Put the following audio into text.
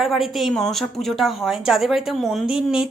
বাড়িতে এই মনসা পুজোটা হয়, যাদের বাড়িতে মন্দির নেই।